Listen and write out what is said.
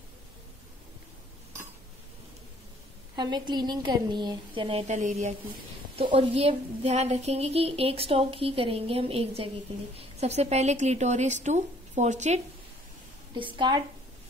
हमें क्लीनिंग करनी है जेनिटल एरिया की, तो और ये ध्यान रखेंगे कि एक स्टॉक ही करेंगे हम एक जगह के लिए। सबसे पहले क्लिटोरिस टू फोरचेट डिस्कार्ड।